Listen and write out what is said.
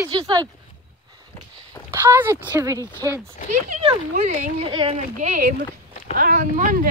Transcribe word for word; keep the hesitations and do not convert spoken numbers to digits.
It's just like positivity, kids. Speaking of winning in a game, on Monday.